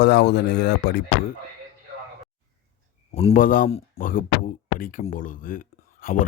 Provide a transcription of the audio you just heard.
9வது நிலை படிப்பு 9ஆம் வகுப்பு படிக்கும் பொழுது அவர்.